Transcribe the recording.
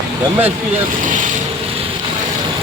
MSP.